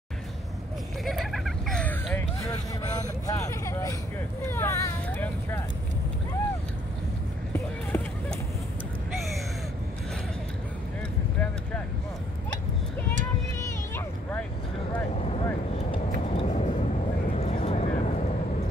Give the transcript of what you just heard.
Hey, she wasn't even on the path, so that was good. Stay on the track. Seriously, stay on the track. Come on. It's scary. Right, to the right, to the right. What are you doing now?